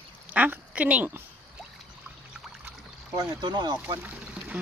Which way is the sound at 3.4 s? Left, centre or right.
Right.